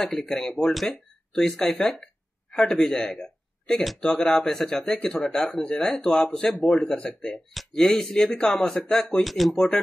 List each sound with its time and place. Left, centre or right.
0.0 s speech: centre
7.5 s speech: centre
9.2 s speech: centre